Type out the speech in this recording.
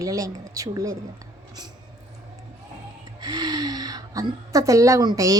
వెళ్ళలేం కదా, చూడలేదు కదా. అంత తెల్లగా ఉంటాయి.